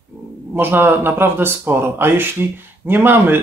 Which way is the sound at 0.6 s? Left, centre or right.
Right.